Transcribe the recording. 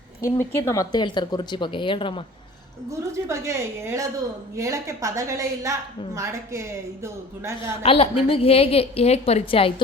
ಇನ್ನು ಮಿಕ್ಕಿದ್ ನಮ್ಮ ಅತ್ತೆ ಹೇಳ್ತಾರೆ ಗುರುಜಿ ಬಗ್ಗೆ. ಹೇಳ್ರಮ್ಮ. ಗುರುಜಿ ಬಗ್ಗೆ ಹೇಳಕ್ಕೆ ಪದಗಳೇ ಇಲ್ಲ, ಮಾಡಕ್ಕೆ ಇದು ಗುಣಗಾನ. ಅಲ್ಲ, ನಿಮಗೆ ಹೇಗೆ ಪರಿಚಯ ಆಯಿತು?